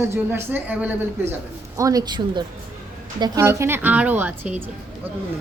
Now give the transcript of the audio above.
জুয়েলার্সে available পেয়ে যাবেন। অনেক সুন্দর। দেখেন এখানে আরো আছে, এই যে।